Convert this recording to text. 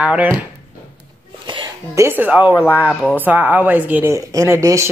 Powder. This is all reliable, so I always get it. In addition